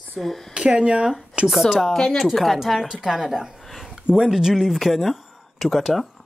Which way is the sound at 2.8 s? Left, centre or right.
Centre.